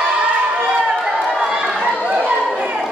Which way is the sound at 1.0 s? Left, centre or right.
Centre.